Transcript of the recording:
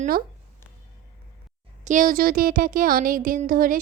কেউ যদি এটাকে অনেক দিন ধরে